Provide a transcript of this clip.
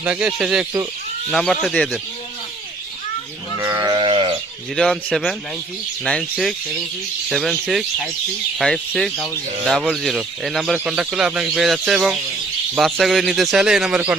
আপনাকে শেষে একটু নাম্বারটা দিয়ে দেন। 01796765600। এই নাম্বারে কন্ট্যাক্ট করলে আপনাকে পেয়ে যাচ্ছে এবং বাচ্চাগুলি নিতে চাইলে এই নাম্বারে।